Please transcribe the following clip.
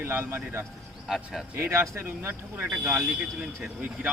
লাল মাটির রাস্তা ছিল। আচ্ছা আচ্ছা। এই রাস্তায় রবীন্দ্রনাথ ঠাকুর একটা গান লিখেছিলেন স্যার, ওই।